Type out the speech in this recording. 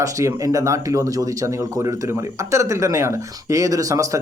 രാഷ്ട്രീയം എന്റെ നാട്ടിൽ വന്ന് ചോദിച്ചാൽ നിങ്ങൾക്ക് ഓരോരുത്തരും അറിയും. അത്തരത്തിൽ തന്നെയാണ് ഏതൊരു സമസ്ത.